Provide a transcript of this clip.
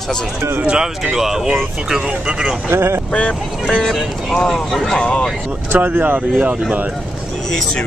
Hasn't. The driver's gonna be like, what the fuck everyone bibbing on me? Beep, beep. Oh, come on. Try the Audi mate. He's too